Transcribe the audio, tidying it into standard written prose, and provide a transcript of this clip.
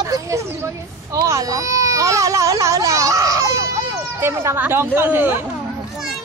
Oh alah. Oh alah alah alah alah. Saya minta maaf dulu. Dongkol deh.